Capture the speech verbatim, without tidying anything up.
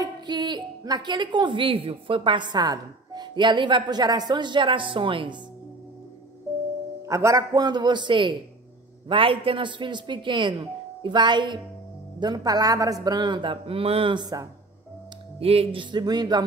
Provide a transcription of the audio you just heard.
Que naquele convívio foi passado. E ali vai por gerações e gerações. Agora, quando você vai tendo os filhos pequenos e vai dando palavras brandas, mansa, e distribuindo amor.